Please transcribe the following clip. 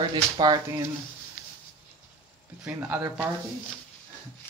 This part in between other parties.